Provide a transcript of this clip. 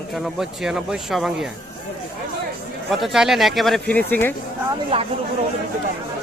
95, 96 সব ভাঙ্গিয়া। কত চাইলেন একেবারে ফিনিশিং এ? আমি লাখের উপরে হলে দিতে পারবো।